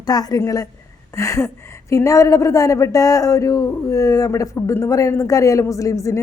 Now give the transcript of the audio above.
താരങ്ങൾ. പിന്നെ അവരുടെ പ്രധാനപ്പെട്ട ഒരു നമ്മുടെ ഫുഡെന്ന് പറയുന്നത് നിങ്ങൾക്കറിയാലോ, മുസ്ലിംസിന്.